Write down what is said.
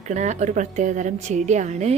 ഒരു പ്രത്യേകതരം ചെടിയാണ്.